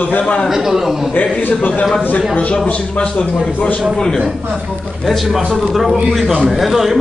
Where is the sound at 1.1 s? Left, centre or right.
Left.